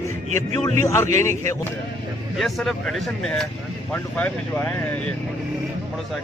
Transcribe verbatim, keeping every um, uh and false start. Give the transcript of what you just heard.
ये purely organic है। ये सिर्फ एडिशन में है, one two five में जो आए हैं ये मोटरसाइकिल।